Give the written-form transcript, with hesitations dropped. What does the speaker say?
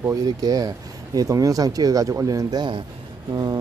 이렇게 동영상 찍어 가지고 올리는데.